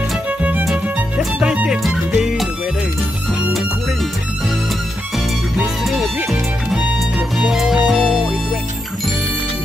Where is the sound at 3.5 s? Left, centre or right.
Centre.